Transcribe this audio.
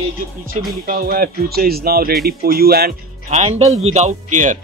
ये जो पीछे भी लिखा हुआ है future is now ready for you and handle without care.